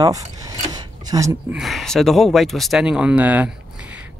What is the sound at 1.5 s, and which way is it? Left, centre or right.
Speech, centre.